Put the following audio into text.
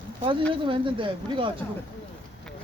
빠진 애들만 했는데 우리가 지금.